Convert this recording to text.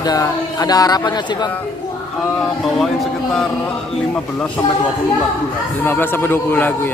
Ada harapan nggak sih, Bang? Bawain sekitar 15 sampai 20 lagu lah. 15 sampai 20 lagu ya.